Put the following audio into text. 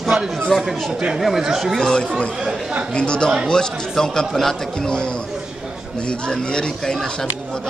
História de troca de chuteiro mesmo, existiu isso? Foi. Vim do Dom Bosco, disputar um campeonato aqui no Rio de Janeiro e caí na chave do Botafogo.